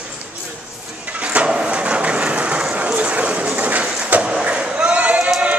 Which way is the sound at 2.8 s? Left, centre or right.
Right.